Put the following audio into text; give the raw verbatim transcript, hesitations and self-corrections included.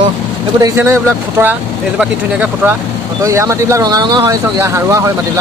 এইবোৰ দেখিছে নহয়, এইবিলাক খুতৰা, এইজোপা কি ধুনীয়াকৈ খুতৰা। তো ইয়াৰ মাটিবিলাক ৰঙা ৰঙা হয়, চাওক, ইয়াৰ সাৰুৱা হয় মাটিবিলাক।